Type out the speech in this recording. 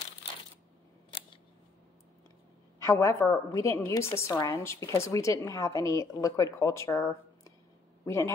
However, we didn't use the syringe because we didn't have any liquid culture. We didn't